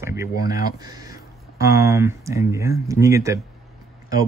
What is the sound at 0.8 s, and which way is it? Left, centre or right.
Speech, centre.